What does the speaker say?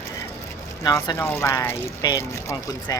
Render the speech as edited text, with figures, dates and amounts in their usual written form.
น้องสโนไวท์เป็นพวงกุญแจ